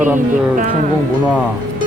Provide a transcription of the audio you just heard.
사람들, 중국 문화.